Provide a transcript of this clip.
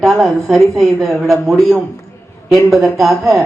அது சரி செய்து விட முடியும் என்பதற்காக.